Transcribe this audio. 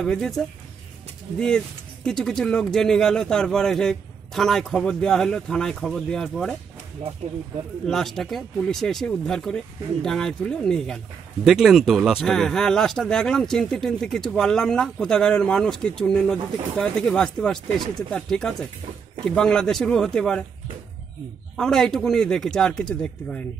বেঁধেছে, দিয়ে কিছু কিছু লোক জেনে গেল। তারপরে সে থানায় খবর দেওয়া হলো। থানায় খবর দেওয়ার পরে লাশটাকে পুলিশে এসে উদ্ধার করে ডাঙায় তুলে নিয়ে গেল। দেখলেন তো লাশটাকে? হ্যাঁ, লাশটা দেখলাম, চিনতে টিনতে কিছু পারলাম না। কোথাকারের মানুষ, কি চূর্ণী নদীতে কোথায় থেকে ভাসতে ভাসতে এসেছে তার ঠিক আছে, কি বাংলাদেশেরও হতে পারে। আমরা এইটুকুনি দেখেছি, আর কিছু দেখতে পাইনি।